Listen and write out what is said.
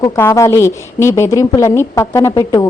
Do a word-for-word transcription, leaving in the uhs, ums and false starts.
కావాలి. నీ బెదిరింపులన్నీ పక్కన పెట్టు.